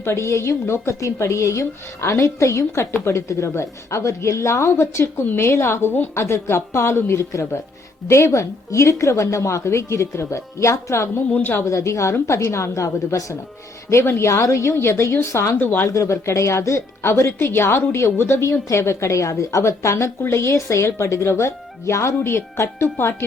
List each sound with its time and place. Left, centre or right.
0.0 s a woman's voice: left
13.9 s speech: left
15.5 s speech: left
15.9 s a woman's voice: left